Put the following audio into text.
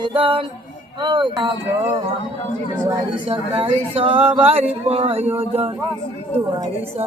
ও দুয়ারে সরকার সবার প্রয়োজন, দুয়ারি।